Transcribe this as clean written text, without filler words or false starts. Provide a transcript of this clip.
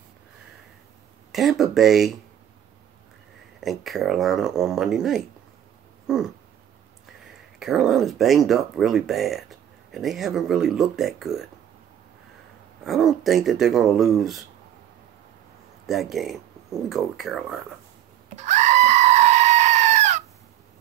Tampa Bay and Carolina on Monday night. Carolina's banged up really bad, and they haven't really looked that good. I don't think that they're going to lose that game. We go with Carolina.